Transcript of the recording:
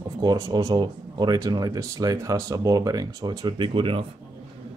Of course, also originally this lathe has a ball bearing, so it should be good enough.